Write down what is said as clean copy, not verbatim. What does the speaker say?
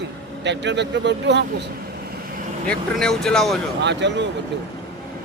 Tractor બેક્ટર બધું હાંકું છું. Tractor ને એવું ચલાવો છો? હા, ચાલુ બધું.